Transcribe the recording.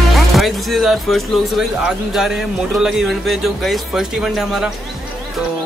Guys this is our first vlog. So guys आज हम जा रहे हैं मोटोरोला के इवेंट पे, जो guys first event है हमारा। तो।